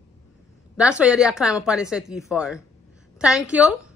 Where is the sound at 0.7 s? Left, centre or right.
Centre.